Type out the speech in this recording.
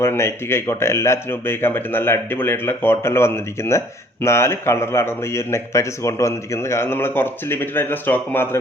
നൈറ്റിക്ക് ആയിക്കോട്ടെ, എല്ലാത്തിനും ഉപയോഗിക്കാൻ പറ്റുന്ന നല്ല അടിപൊളിയായിട്ടുള്ള കോട്ടണിൽ വന്നിരിക്കുന്ന നാല് കളറിലാണ് നമ്മൾ ഈ ഒരു നെക്ക് പാച്ചസ് കൊണ്ടുവന്നിരിക്കുന്നത്. കാരണം നമ്മൾ കുറച്ച് ലിമിറ്റഡ് ആയിട്ടുള്ള സ്റ്റോക്ക് മാത്രമേ.